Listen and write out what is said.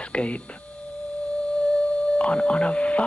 Escape. On a.